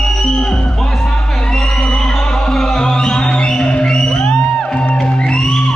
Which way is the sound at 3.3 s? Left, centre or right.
Left.